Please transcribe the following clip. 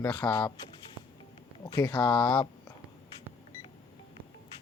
นะครับ โอเคครับ